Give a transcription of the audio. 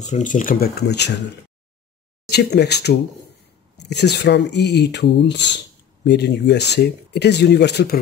Friends, welcome back to my channel. Chipmax 2. This is from EE Tools, made in USA. It is universal.